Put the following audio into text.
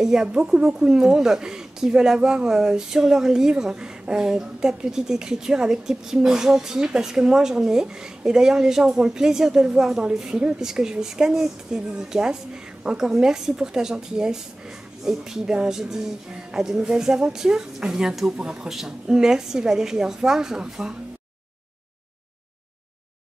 Il y a beaucoup, beaucoup de monde qui veulent avoir sur leur livre ta petite écriture avec tes petits mots gentils, parce que moi j'en ai. Et d'ailleurs les gens auront le plaisir de le voir dans le film puisque je vais scanner tes dédicaces. Encore merci pour ta gentillesse. Et puis je dis à de nouvelles aventures. À bientôt pour un prochain. Merci Valérie, au revoir. Au revoir.